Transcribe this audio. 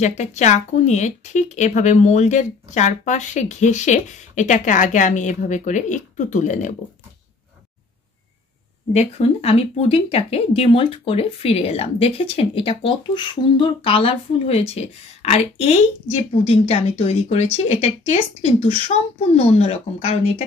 একটা চাকু নিয়ে ঠিক এভাবে মোল্ডের চারপাশে ঘেঁষে এটাকে আগে আমি এভাবে করে একটু তুলে নেব। দেখুন, আমি পুডিংটাকে ডিমোল্ড করে ফিরে এলাম। দেখেছেন এটা কত সুন্দর কালারফুল হয়েছে। আর এই যে পুডিংটা আমি তৈরি করেছি, এটা টেস্ট কিন্তু সম্পূর্ণ অন্যরকম, কারণ এটা